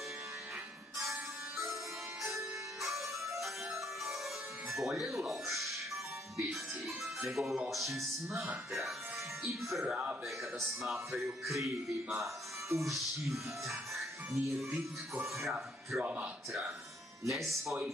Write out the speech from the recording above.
Bolje loš biti, nego lošim smatran, i prave kada smatraju krivima, užitak nije bitko prav promatran, ne svojim.